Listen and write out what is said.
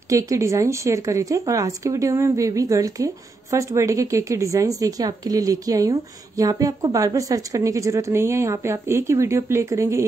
Cake के design share करे थे और आज के वीडियो में बेबी गर्ल के फर्स्ट बर्थडे के केक के डिज़ाइन देखिए आपके लिए लेके आई हूँ। यहाँ पे आपको बार बार सर्च करने की जरूरत नहीं है, यहाँ पे आप एक ही वीडियो प्ले करेंगे।